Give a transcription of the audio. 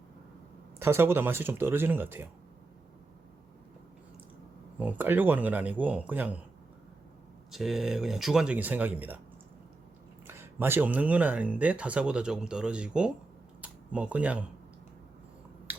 타사보다 맛이 좀 떨어지는 것 같아요. 뭐 깔려고 하는 건 아니고 그냥 제 그냥 주관적인 생각입니다. 맛이 없는 건 아닌데 타사보다 조금 떨어지고 뭐 그냥.